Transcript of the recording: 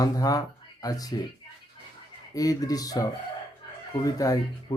বাঁধা আছে। এই দৃশ্য কবিতায়।